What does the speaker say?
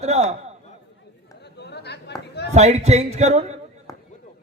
Side change करून.